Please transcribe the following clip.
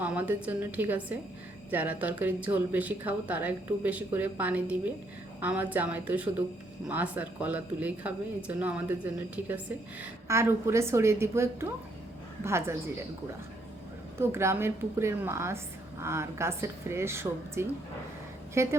আমাদের জন্য ঠিক আছে। যারা তরকারির ঝোল বেশি খাও তারা একটু বেশি করে পানি দিবে। আমার জামাই তো শুধু মাছ আর কলা তুলেই খাবে, এই জন্য আমাদের জন্য ঠিক আছে। আর উপরে ছড়িয়ে দিব একটু ভাজা জিরার গুঁড়া। তো গ্রামের পুকুরের মাছ আর গাছের ফ্রেশ সবজি খেতে।